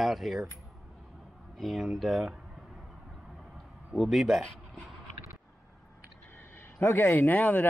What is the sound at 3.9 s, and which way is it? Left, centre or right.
Speech, centre.